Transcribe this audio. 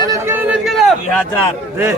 2000।